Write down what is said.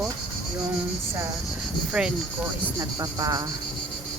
Yung sa friend ko is nagpapa.